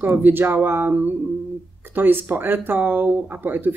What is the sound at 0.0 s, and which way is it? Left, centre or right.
Speech, right.